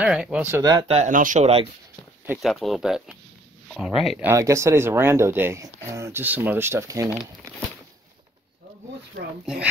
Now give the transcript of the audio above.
All right, well, so that, and I'll show what I picked up a little bit. All right, I guess today's a rando day. Just some other stuff came in. Who it's from?